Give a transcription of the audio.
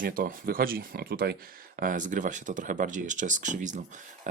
To wychodzi. No tutaj zgrywa się to trochę bardziej jeszcze z krzywizną.